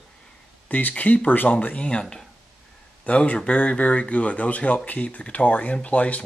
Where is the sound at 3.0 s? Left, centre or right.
Left.